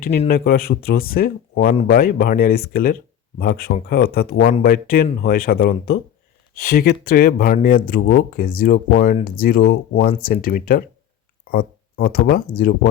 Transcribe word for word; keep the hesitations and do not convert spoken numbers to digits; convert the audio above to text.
এটি নির্ণয় করার সূত্র হচ্ছে one by vernier স্কেলের ভাগ সংখ্যা, অর্থাৎ one by ten হয় সাধারণত। সেক্ষেত্রে ভার্নিয়ার ধ্রুবক zero point zero one centimetre অথবা জিরো।